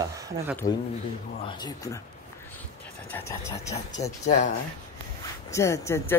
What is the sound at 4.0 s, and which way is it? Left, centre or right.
Speech, left.